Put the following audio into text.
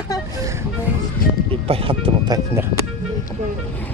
いっぱいあっても大変だ。